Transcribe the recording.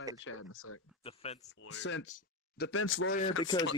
The chat in a sec. Defense lawyer. Since defense lawyer, because.